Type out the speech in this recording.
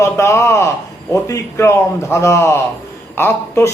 অতিক্রম ধাঁধা।